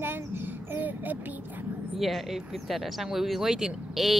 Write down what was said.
Then it beeped at us. Yeah, it beeped at us, and we've been waiting.